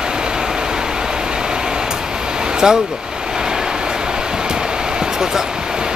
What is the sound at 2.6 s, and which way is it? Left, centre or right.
Speech, right.